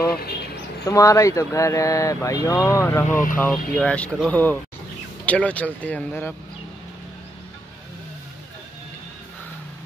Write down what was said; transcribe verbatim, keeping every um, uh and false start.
तुम्हारा ही तो घर है भाइयों, रहो खाओ पियो ऐश करो। चलो चलते हैं अंदर अब।